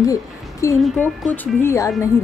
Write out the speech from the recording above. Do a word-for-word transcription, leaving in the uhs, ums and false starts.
कि इनको कुछ भी याद नहीं।